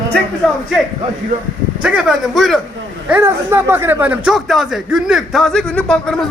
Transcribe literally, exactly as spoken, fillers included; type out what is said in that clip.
Çek bizi abi, çek. Kaç kilo? Çek efendim, buyurun. En azından bakın efendim, çok taze günlük, taze günlük balıklarımız.